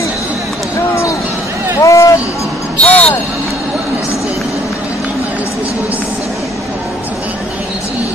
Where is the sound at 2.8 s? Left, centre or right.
Left.